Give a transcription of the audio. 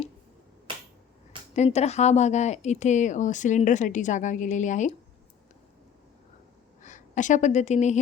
त्यानंतर हा भाग आहे, इथे सिलेंडरसाठी जागा केलेली आहे. अशा पद्धतीने हे.